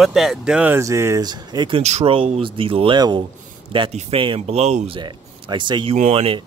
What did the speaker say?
What that does is it controls the level that the fan blows at. Like say you want it